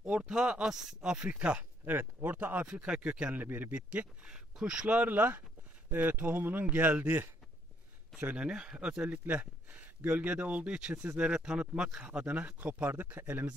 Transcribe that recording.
Orta Afrika, evet, Orta Afrika kökenli bir bitki. Kuşlarla tohumunun geldiği söyleniyor. Özellikle gölgede olduğu için sizlere tanıtmak adına kopardık elimizi.